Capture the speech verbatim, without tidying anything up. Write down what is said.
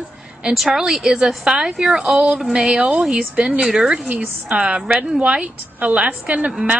And Charlie is a five-year-old male. He's been neutered. He's uh, red and white Alaskan Malamute.